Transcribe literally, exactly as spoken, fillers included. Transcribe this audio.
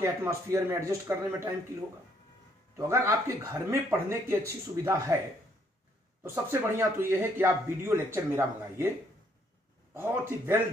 Atmosphere में adjust करने में टाइम किल होगा। तो अगर आपके घर में पढ़ने की अच्छी सुविधा है तो सबसे बढ़िया तो यह है कि आप वीडियो लेक्चर मेरा मंगाइए, बहुत ही वेल।